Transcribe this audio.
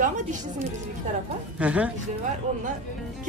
Ama dişlisini bizim iki tarafa. Dişleri var. Onunla.